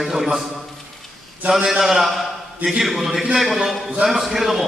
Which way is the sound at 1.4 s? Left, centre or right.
Centre.